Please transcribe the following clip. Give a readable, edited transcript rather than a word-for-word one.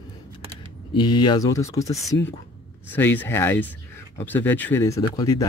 E as outras custam 5, 6 reais. Ó, pra você ver a diferença da qualidade.